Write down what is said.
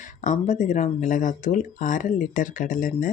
50 gram மிளகாத்தூள், 1/2 litre கடலெண்ணெய்.